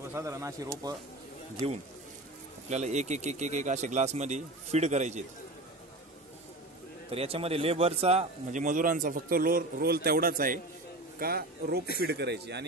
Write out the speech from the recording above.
साधारण अशी रोपं घेऊन आपल्याला एक एक एक एक एक असे ग्लासमध्ये फीड करायचे. तर याच्यामध्ये लेबरचा म्हणजे मजुरांचा फक्त रोल तेवढाच आहे का रोप फीड करायची आणि.